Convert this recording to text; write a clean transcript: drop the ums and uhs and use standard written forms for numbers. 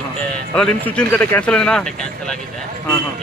ಅಲ್ಲ, ನಿಮ್ಮ ಚುಂಚನಕಟ್ಟೆ ಕ್ಯಾನ್ಸಲ್ ಏನಾ? ಕ್ಯಾನ್ಸಲ್ ಆಗಿದೆ. ಹಾಂ ಹಾಂ.